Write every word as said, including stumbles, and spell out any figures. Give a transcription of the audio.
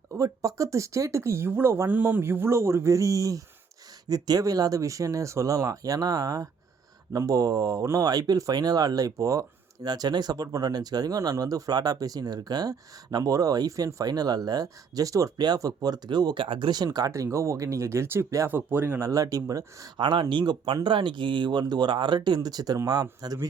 But பக்கத்து ஸ்டேட்டுக்கு இவ்வளோ வன்மம், இவ்வளோ ஒரு வெறி, இது தேவையில்லாத விஷயம்னே சொல்லலாம். ஏன்னா நம்ம ஒன்றும் ஐபிஎல் ஃபைனலாக இல்லை. இப்போது நான் சென்னை சப்போர்ட் பண்ணுறேன்னு நினச்சிக்காதீங்க, நான் வந்து ஃப்ளாட்டாக பேசின்னு இருக்கேன். நம்ம ஒரு ஐபிஎல் ஃபைனலாக இல்லை, ஜஸ்ட் ஒரு ப்ளே ஆஃபுக்கு போகிறதுக்கு ஓகே அக்ரெஷன் காட்டுறீங்க, ஓகே நீங்கள் கெலிச்சு ப்ளே ஆஃபுக்கு போகிறீங்க, நல்லா டீம் பண்ணு. ஆனால் நீங்கள் பண்ணுற அன்றைக்கி வந்து ஒரு அரட்டு இருந்துச்சு தெரியுமா, அது.